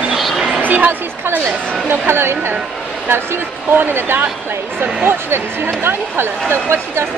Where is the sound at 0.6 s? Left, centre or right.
Right.